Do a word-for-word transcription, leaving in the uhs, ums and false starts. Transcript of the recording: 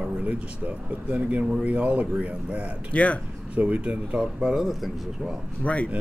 Religious stuff, but then again, we all agree on that. Yeah. So we tend to talk about other things as well. Right.